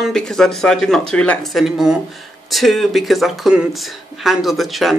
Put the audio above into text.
Because I decided not to relax anymore. Two, because I couldn't handle the